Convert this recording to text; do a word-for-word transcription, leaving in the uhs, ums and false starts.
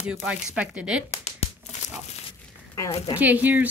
Dupe, I expected it. I like that. Okay, here's.